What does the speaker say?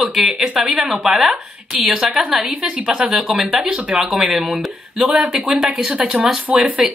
Porque esta vida no para y o sacas narices y pasas de los comentarios o te va a comer el mundo. Luego darte cuenta que eso te ha hecho más fuerte.